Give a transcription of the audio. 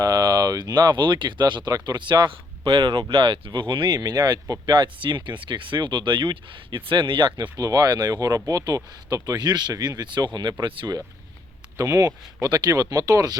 На великих даже тракторцях переробляють двигуни, міняють по 5-7 кінських сил, додають, і це ніяк не впливає на його роботу, тобто гірше він від цього не працює. Тому отакий от мотор.